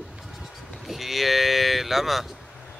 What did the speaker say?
כי למה?